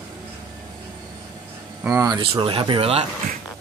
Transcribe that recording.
Oh, just really happy with that.